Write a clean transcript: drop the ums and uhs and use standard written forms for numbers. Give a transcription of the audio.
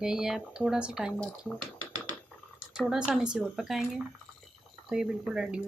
गई है, अब थोड़ा सा टाइम बाकी है, थोड़ा सा हम इसे और पकाएंगे तो ये बिल्कुल रेडी हो।